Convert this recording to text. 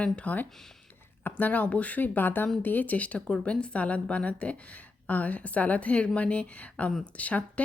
হয়। আপনারা অবশ্যই বাদাম দিয়ে চেষ্টা করবেন সালাদ বানাতে। সালাদের মানে স্বাদটাই।